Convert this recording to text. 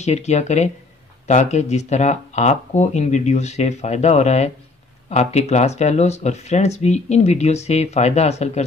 Share किया करें, ताकि जिस तरह आपको इन वीडियो से फ़ायदा हो रहा है, आपके क्लास फेलोज़ और फ्रेंड्स भी इन वीडियो से फ़ायदा हासिल कर।